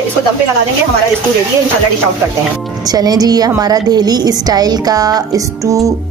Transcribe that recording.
इसको दम पे लगा देंगे, हमारा स्टू रेडी है। इंशाल्लाह डिश आउट करते हैं। चलें जी, ये हमारा दिल्ली स्टाइल का स्टू।